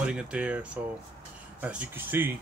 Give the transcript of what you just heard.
Putting it there, so as you can see,